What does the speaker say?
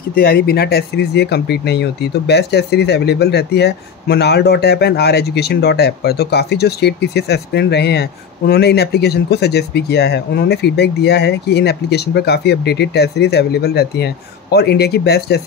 की तैयारी बिना टेस्ट सीरीज़ ये कंप्लीट नहीं होती। तो best test series available रहती है monal.app and reducation.app पर। तो काफ़ी जो state PCS aspirant रहे हैं उन्होंने इन एप्लीकेशन को सजेस्ट भी किया है। उन्होंने फीडबैक दिया है कि इन एप्लीकेशन पर काफ़ी updated test series available रहती हैं और इंडिया की बेस्ट टेस्ट।